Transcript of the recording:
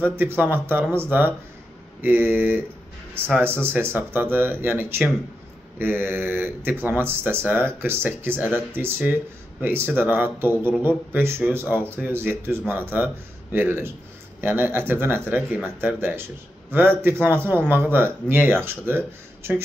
Və diplomatlarımız da saysız hesabdadır. Yəni kim diplomat istəsə 48 ədəddir içi və içi də rahat doldurulub 500, 600, 700 manata verilir. Yəni ətirdən ətirə qiymətlər dəyişir. Və diplomatın olmağı da niyə yaxşıdır? Çünki